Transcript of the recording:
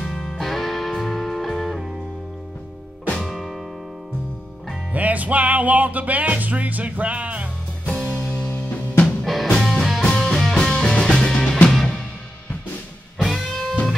That's why I walk the back streets and cry.